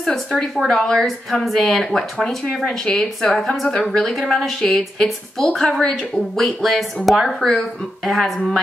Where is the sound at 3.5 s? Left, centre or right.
Centre.